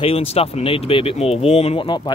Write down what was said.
Healing stuff and need to be a bit more warm and whatnot, but